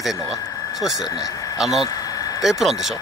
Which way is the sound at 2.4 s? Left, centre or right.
Centre.